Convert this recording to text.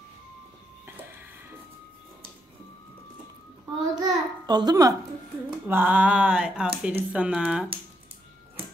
Oldu. Oldu mu? Vay, aferin sana.